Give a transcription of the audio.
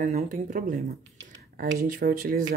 Não tem problema. A gente vai utilizar.